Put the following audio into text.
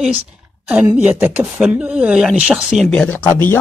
أن يتكفل يعني شخصيا بهذه القضية.